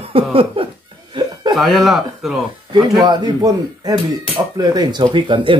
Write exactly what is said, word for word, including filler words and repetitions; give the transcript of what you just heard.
Tlai a lak tiraw. Keimah ni pawn hemi a plate a inchhawp hi kan en.